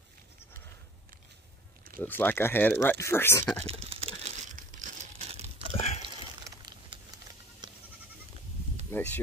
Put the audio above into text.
Looks like I had it right the first time. Make sure.